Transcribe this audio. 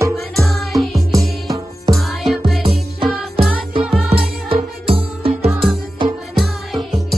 मनाएंगे। आया परीक्षा का त्योहार हम धूमधाम से मनाएंगे।